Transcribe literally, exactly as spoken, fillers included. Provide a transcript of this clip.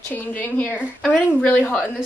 Changing here. I'm getting really hot in this.